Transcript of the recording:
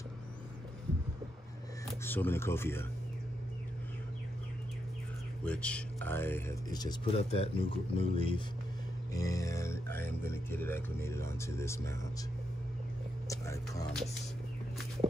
Sobennikoffia, which I have, it's just put up that new leaf, and I am going to get it acclimated onto this mount. I promise.